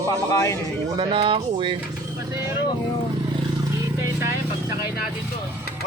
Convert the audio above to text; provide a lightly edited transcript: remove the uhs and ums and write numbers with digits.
Papakain eh. Una na ako eh. Pasero. Hintay tayo pagsakay natin doon.